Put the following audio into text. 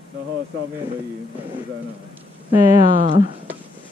然后上面的云还是在那。对啊。